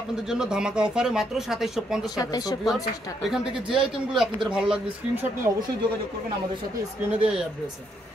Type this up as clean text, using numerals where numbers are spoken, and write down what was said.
আপনাদের জন্য ধামাকা অফারে মাত্র 2750 টাকা। 2750 টাকা। এখান থেকে যে আইটেমগুলো আপনাদের ভালো লাগবে স্ক্রিনশট নিয়ে অবশ্যই যোগাযোগ করবেন আমাদের সাথে স্ক্রিনে দেওয়া এই অ্যাড্রেসে।